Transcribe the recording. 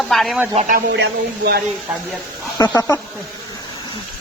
પાણીમાં છોટા મોડ્યા તો હું બુઆરી તબિયત.